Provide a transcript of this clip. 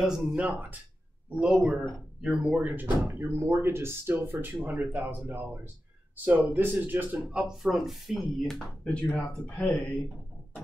Does not lower your mortgage amount. Your mortgage is still for $200,000. So this is just an upfront fee that you have to pay.